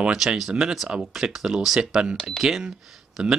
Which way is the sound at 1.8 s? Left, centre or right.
Centre.